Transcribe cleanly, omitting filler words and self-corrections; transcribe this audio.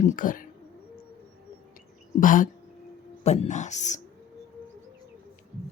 कर. भाग 50.